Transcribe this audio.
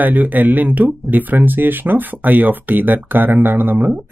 Value L into differentiation of I of t, that current ആണ് നമ്മൾ.